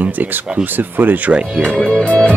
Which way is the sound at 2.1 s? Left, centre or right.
Left.